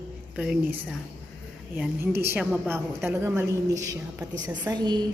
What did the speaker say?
Furnace. Ayan, hindi siya mabaho. Talaga malinis siya. Pati sa sahig.